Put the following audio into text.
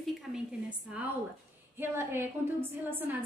Especificamente nessa aula, conteúdos relacionados.